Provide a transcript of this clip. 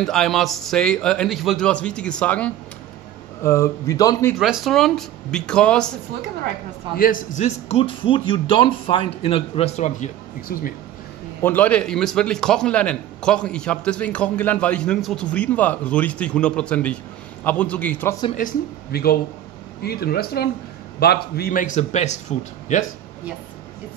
I must say, und ich wollte was Wichtiges sagen. We don't need restaurant because It's looking like restaurant. Yes, this good food you don't find in a restaurant here. Excuse me. Und Leute, ihr müsst wirklich kochen lernen. Kochen. Ich habe deswegen kochen gelernt, weil ich nirgendwo zufrieden war. So richtig hundertprozentig. Ab und zu gehe ich trotzdem essen. We go eat in restaurant, but we make the best food. Yes? Yes. It's